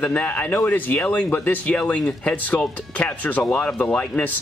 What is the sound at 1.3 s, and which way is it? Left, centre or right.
Speech, left.